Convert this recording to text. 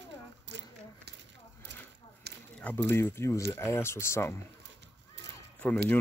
I believe if you was to ask for something from the